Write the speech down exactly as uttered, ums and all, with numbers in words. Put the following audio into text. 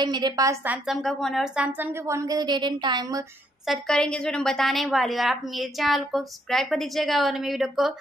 मेरे पास सैमसंग का फ़ोन है और सैमसंग के फ़ोन के date and time set करेंगे इस वीडियो में बताने वाली हूँ। और आप मेरे चैनल को सब्सक्राइब कर दीजिएगा और मेरे वीडियो को।